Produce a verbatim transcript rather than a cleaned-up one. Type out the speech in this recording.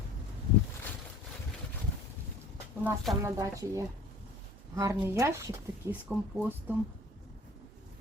У нас там на дачі є гарний ящик такий з компостом.